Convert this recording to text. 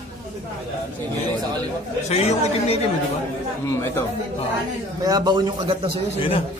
Sa'yo yung itim na itim, di ba? Ito. Kaya baon yung kagat na sa'yo. Ayun na.